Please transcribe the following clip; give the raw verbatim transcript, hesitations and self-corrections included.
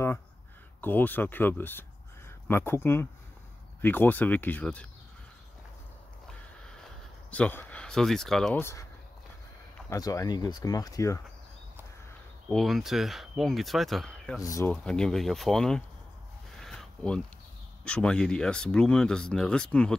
Großer Kürbis. Mal gucken, wie groß er wirklich wird. So, so sieht's gerade aus. Also einiges gemacht hier. Und äh, morgen geht's weiter. Ja. So, dann gehen wir hier vorne. Und schon mal hier die erste Blume. Das ist eine Rispenhortensie.